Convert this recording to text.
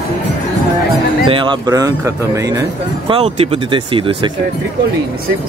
Tem ela branca também, né? Qual é o tipo de tecido esse aqui? É tricoline, 100%